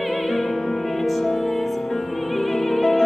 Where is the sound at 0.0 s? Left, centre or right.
Centre.